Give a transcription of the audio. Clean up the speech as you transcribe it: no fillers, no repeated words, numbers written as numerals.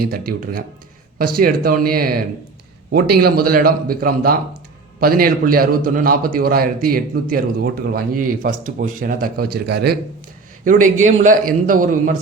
தட்டி விட்ருங்க. ஃபஸ்ட்டு எடுத்தோடனே ஓட்டிங்கில் முதலிடம் விக்ரம் தான். 17.61, 41,860 ஓட்டுகள் வாங்கி ஃபஸ்ட்டு பொசிஷனை தக்க வச்சிருக்காரு. இவருடைய கேமில் எந்த ஒரு விமர்சனம்.